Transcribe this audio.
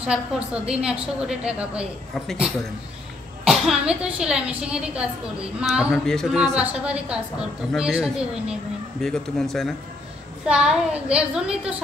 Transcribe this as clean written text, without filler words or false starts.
সংসার খরচ দিন 100 করে টাকা পাই। আপনি কি করেন? আমি তো সেলাই মেশিনেরই কাজ করি। মা আপনার বিয়ে শাদী হয়েছে? মা বাসা বাড়ি কাজ করতো। বিয়ে আপনার বিয়ে শাদী হয়নি ভাই। বিয়ে করতে মন চায় না? চাই, এর জন্যই তো।